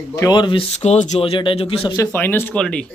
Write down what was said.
Pure viscose georgette है जो कि सबसे फाइनेस्ट क्वालिटी।